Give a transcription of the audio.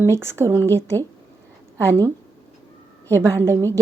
Mix करून घेते आणि हे भांडं मी.